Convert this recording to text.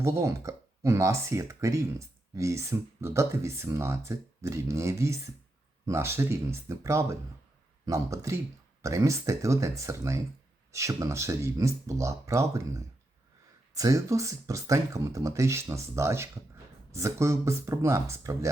Головоломка. У нас є така рівність. 8 додати 18 дорівнює 8. Наша рівність неправильна. Нам потрібно перемістити один сірник, щоб наша рівність була правильною. Це є досить простенька математична задачка, з якою без проблем справляється.